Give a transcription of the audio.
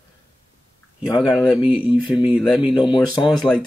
Y'all gotta let me, you feel me? Let me know more songs like